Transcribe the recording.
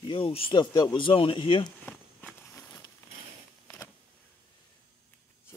The old stuff that was on it here. So